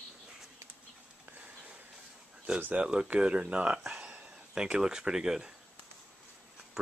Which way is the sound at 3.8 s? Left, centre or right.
Centre.